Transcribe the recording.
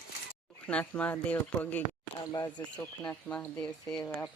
સુખનાથ મહાદેવ પગી. આ બાજુ સુખનાથ મહાદેવ છે. હવે.